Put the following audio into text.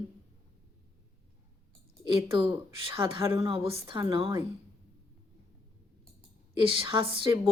এ তো সাধারণ অবস্থা নয়। এ শাস্ত্রে।